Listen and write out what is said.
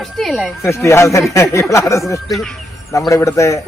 സൃഷ്ടി, അത് തന്നെ, ഇവളാണ് സൃഷ്ടി. നമ്മുടെ ഇവിടുത്തെ.